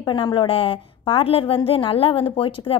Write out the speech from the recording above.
இப்போ நம்மளோட பார்லர் வந்து நல்லா வந்து போயிட்டுருக்குது.